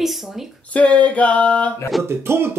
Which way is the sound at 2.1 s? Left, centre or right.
Right.